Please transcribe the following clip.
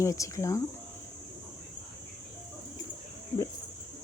வச்சுக்கலாம்.